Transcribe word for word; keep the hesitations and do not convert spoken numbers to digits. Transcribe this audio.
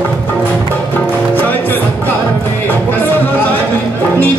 Saichand. సత్కారమే.